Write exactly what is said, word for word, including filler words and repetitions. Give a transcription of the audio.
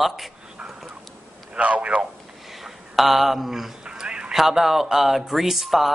Luck? No, we don't. Um, how about uh, Grease five?